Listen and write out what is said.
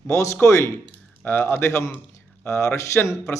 മോസ്കോയിൽ അദ്ദേഹം റഷ്യൻ